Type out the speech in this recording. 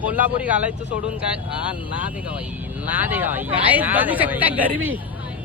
कोल्हापुरी घालायचं सोडून काय हा ना दे का बाई, ना दे का बाई, ना काय बघू दे का बाई. शकता गरमी.